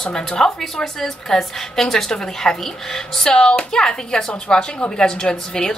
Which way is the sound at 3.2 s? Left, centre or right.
Left.